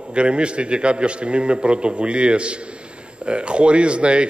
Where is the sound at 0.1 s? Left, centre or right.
Right.